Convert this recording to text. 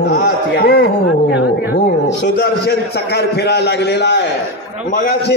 आत या. हो हो हो हो. सुदर्शन चकार फिरायला लागलेला आहे. मगाशी.